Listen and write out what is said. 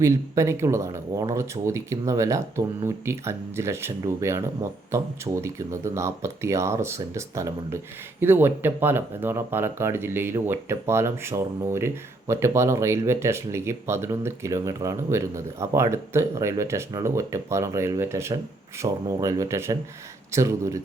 വിൽപ്പനയ്ക്കുള്ളതാണ്. Owner ചോദിക്കുന്ന വില 95 ലക്ഷം രൂപയാണ് മൊത്തം ചോദിക്കുന്നത്. 46 സെൻറ്റ് സ്ഥലമുണ്ട്. ഇത് ഒറ്റപ്പാലം എന്ന് പറഞ്ഞാൽ പാലക്കാട് ജില്ലയിൽ ഒറ്റപ്പാലം ഷൊർണൂർ, ഒറ്റപ്പാലം റെയിൽവേ സ്റ്റേഷനിലേക്ക് 11 കിലോമീറ്ററാണ് വരുന്നത്. അപ്പോൾ അടുത്ത് റെയിൽവേ സ്റ്റേഷനുകൾ Ottapalam railway station, Shoranur railway station, Cheruthuruthy.